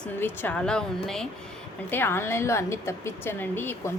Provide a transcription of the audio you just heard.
చాలా ఉన్నాయి. అంటే ఆన్లైన్లో అన్నీ తప్పించానండి. కొంచెం.